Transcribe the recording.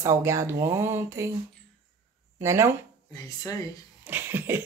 Salgado ontem. Não é não? É isso aí.